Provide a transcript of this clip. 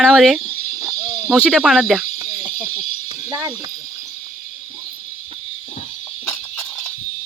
पानामध्ये मावशी, त्या पानात द्या. लहान.